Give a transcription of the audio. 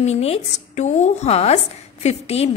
Minutes, 2 hours 50.